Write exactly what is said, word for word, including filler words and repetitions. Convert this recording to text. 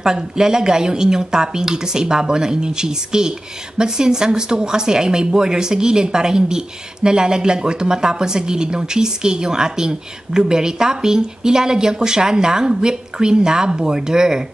Paglalagay yung inyong topping dito sa ibabaw ng inyong cheesecake. But since ang gusto ko kasi ay may border sa gilid para hindi nalalaglag or tumatapon sa gilid ng cheesecake yung ating blueberry topping, nilalagyan ko siya ng whipped cream na border.